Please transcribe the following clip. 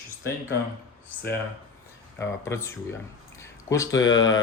Чистенько, все працює. Коштує.